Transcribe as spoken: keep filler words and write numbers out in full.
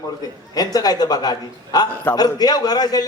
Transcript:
मरू दे. ह्यांचं काय तर बघा आधी. हा, अरे देव घराच्या.